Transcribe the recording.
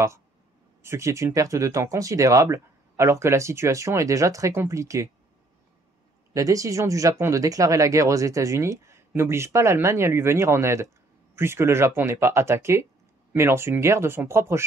Ce qui est une perte de temps considérable, alors que la situation est déjà très compliquée. La décision du Japon de déclarer la guerre aux États-Unis n'oblige pas l'Allemagne à lui venir en aide, puisque le Japon n'est pas attaqué, mais lance une guerre de son propre chef.